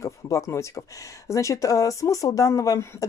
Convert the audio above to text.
Блокнотиков. Значит, смысл данного